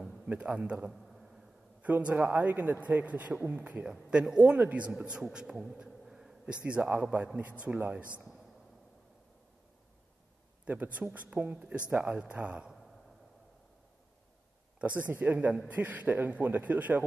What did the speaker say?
Mit anderen, für unsere eigene tägliche Umkehr. Denn ohne diesen Bezugspunkt ist diese Arbeit nicht zu leisten. Der Bezugspunkt ist der Altar. Das ist nicht irgendein Tisch, der irgendwo in der Kirche